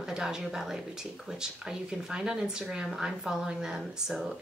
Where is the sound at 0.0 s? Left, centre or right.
Centre.